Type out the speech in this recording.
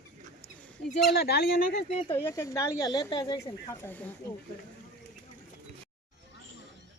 ઈ જે ઓલા ડાળિયા નાખે છે ને, તો એક એક ડાળિયા લેતા જાય છે ને ખાતા જાય છે, એવું કરે.